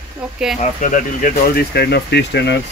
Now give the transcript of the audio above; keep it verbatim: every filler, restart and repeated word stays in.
Okay. After that, you'll get all these kind of tea strainers.